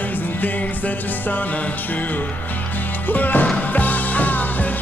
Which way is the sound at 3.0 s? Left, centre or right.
Left.